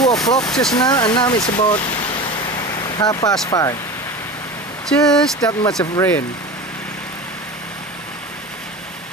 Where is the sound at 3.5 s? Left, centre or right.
Centre.